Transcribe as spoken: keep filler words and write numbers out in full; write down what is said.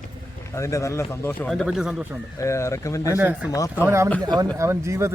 അതിന്റെ നല്ല സന്തോഷമുണ്ട്. അതിന്റെ വലിയ സന്തോഷമുണ്ട്. റെക്കമെൻഡേഷൻസ് മാത്രം. അവൻ അവൻ അവൻ അവൻ ജീവിതത്തിൽ.